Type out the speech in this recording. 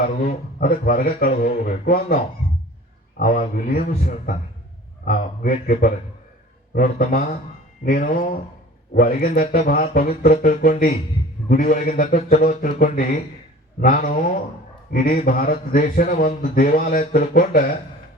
ಅದಕ್ಕೆ ಹೊರಗೆ ಕಳೆದು ಹೋಗಬೇಕು ಅಂದ. ಅವಾಗ ವಿಲಿಯಮ್ಸ್ ಹೇಳ್ತಾನೆ ಆ ಗೇಟ್ ಕೀಪರ್, ನೋಡ್ತಮ್ಮ, ನೀನು ಒಳಗಿಂದಟ್ಟ ಬಹಳ ಪವಿತ್ರ ತಿಳ್ಕೊಂಡು, ಗುಡಿ ಒಳಗಿಂದಟ್ಟ ಚಲೋ ತಿಳ್ಕೊಂಡು, ನಾನು ಇಡೀ ಭಾರತ ದೇಶನ ಒಂದು ದೇವಾಲಯ ತಿಳ್ಕೊಂಡ.